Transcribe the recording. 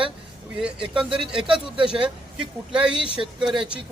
एकंदरीत एकच उद्देश आहे की कुठल्याही शेतकऱ्याची.